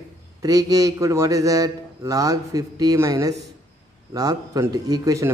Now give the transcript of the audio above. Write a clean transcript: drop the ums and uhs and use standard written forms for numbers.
3k equal to what is that? Log 50 minus log 20, equation.